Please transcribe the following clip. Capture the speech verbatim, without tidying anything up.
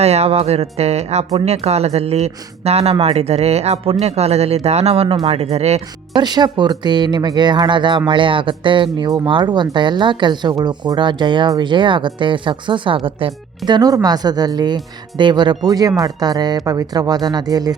ಯಾವಾಗ ಇರುತ್ತೆ, ಆ ಪುಣ್ಯಕಾಲದಲ್ಲಿ ಸ್ನಾನ ಮಾಡಿದರೆ, ಆ ಪುಣ್ಯಕಾಲದಲ್ಲಿ ದಾನವನ್ನು ಮಾಡಿದರೆ ವರ್ಷ ಪೂರ್ತಿ ನಿಮಗೆ ಹಣದ ಮಳೆ ಆಗುತ್ತೆ. ನೀವು ಮಾಡುವಂಥ ಎಲ್ಲ ಕೆಲಸಗಳು ಕೂಡ ಜಯ ವಿಜಯ ಆಗುತ್ತೆ, ಸಕ್ಸಸ್ ಆಗುತ್ತೆ. ಧನುರ್ಮಾಸದಲ್ಲಿ ದೇವರ ಪೂಜೆ ಮಾಡ್ತಾರೆ, ಪವಿತ್ರವಾದ ನದಿಯಲ್ಲಿ.